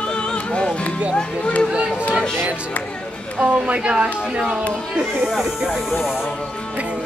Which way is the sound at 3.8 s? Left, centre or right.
Right.